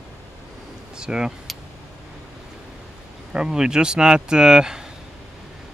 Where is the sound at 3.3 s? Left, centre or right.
Centre.